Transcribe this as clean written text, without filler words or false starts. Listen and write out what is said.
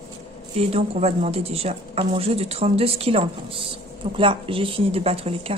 Et donc, on va demander déjà à mon jeu de 32 ce qu'il en pense. Donc là, j'ai fini de battre les cartes.